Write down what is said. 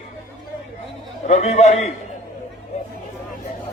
रविवारी.